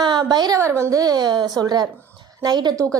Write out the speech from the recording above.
பைரவர் வந்து சொல்கிறார், நைட்டு தூக்க.